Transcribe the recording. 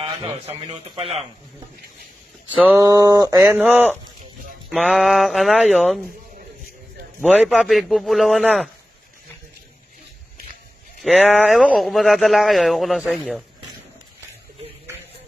Ano, isang minuto pa lang. So, ayan ho, mga kanayon, buhay pa, pinagpupulawan na. Kaya, ewan ko kung madadala kayo, ewan ko lang sa inyo.